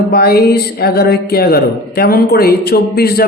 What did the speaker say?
22, 11 একে 11। তেমন করেই 24 যাবে।